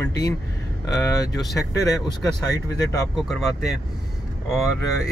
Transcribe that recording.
17 जो सेक्टर है उसका साइट विज़िट आपको करवाते हैं। और।